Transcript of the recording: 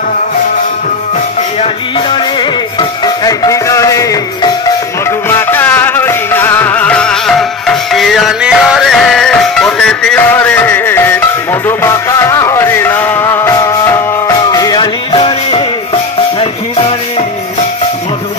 কে আনিল রে, কোথায় ছিল রে মধুমাখা হরিনাম? কে আনিল রে, কোথায় ছিল রে মধুমাখা হরিনাম? কে আনিল রে, কোথায় ছিল রে মধু।